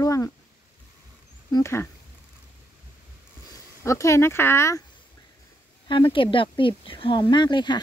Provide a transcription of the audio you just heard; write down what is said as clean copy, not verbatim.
ร่วง นี่ค่ะ โอเคนะคะ พามาเก็บดอกปีบหอมมากเลยค่ะ